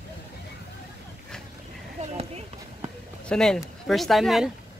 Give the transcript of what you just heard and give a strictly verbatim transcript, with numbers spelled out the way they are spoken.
So Nel, first time, Nel?